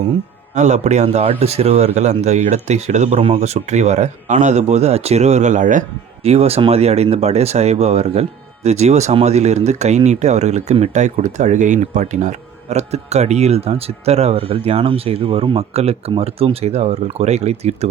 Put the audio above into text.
ஆனால் அப்படி அந்த ஆட்டு சிறுவர்கள் அந்த இடத்தை இடதுபுறமாக சுற்றி வர காணாத போது அச்சிறுவர்கள் அழ ஜீவ சமாதி அடைந்த படே சாஹிப் அவர்கள் இது ஜீவ சமாதியிலிருந்து கை நீட்டி அவர்களுக்கு மிட்டாய் கொடுத்து அழுகையை நிப்பாட்டினார். மரத்துக்கு அடியில்தான் சித்தர் அவர்கள் தியானம் செய்து வரும் மக்களுக்கு மருத்துவம் செய்து அவர்கள் குறைகளை தீர்த்து.